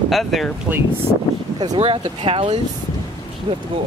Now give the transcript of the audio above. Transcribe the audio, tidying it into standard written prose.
Other place, because we're at the palace. We have to go